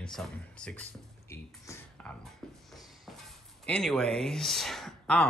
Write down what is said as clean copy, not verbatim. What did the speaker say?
Something, 6, 8, I don't know. Anyways,